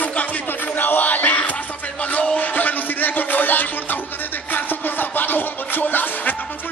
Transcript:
Nunca has visto ni una bala. Pásame el balón, yo me luciré con bola. No importa, jugaré descalzo con zapatos o con chola. Estamos muy